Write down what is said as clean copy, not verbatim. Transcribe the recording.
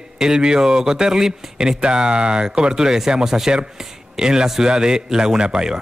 Elvio Coterli en esta cobertura que hacíamos ayer en la ciudad de Laguna Paiva.